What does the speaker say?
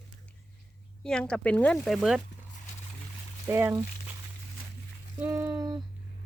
อิหยังก็เป็นเงินไปเบิด แตง